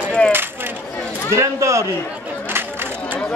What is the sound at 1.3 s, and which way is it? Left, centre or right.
Speech, right.